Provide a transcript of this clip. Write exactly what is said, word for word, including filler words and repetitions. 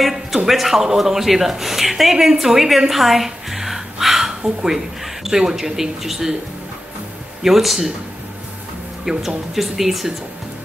准备超多东西的，在一边煮一边拍，啊，好鬼！所以我决定就是有始有终，就是第一次煮。